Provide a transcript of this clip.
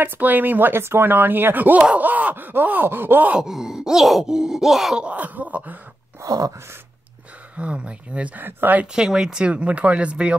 Explain me what is going on here? Oh my goodness. I can't wait to record this video.